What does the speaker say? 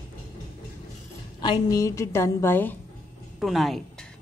I need it done by tonight.